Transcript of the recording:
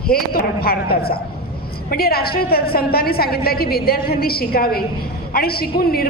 हे तो भारताचा. म्हणजे राष्ट्र संतांनी सांगितलं की विद्यार्थ्यांनी शिकावे आणि शिकून.